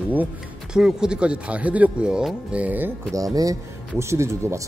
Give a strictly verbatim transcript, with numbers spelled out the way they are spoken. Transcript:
풀 코디까지 다 해드렸고요. 네, 그 다음에 오 시리즈도 마찬가지.